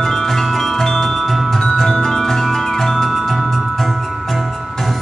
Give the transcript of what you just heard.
(no speech)